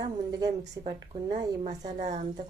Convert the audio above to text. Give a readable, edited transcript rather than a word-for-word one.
ముందుగా మిక్సీ పట్టుకున్న ఈ మసాలా అంతా.